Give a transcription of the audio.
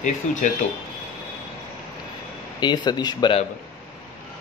એ શું છે? તો એ સદિશ બરાબર.